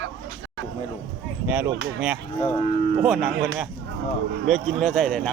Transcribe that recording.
ลูกแม่ลูก แม่ลูกลูกแม่ เออ โอ้หนังเพิ่นแม่ เออ เหลือกินเหลือใส่แต่หนัง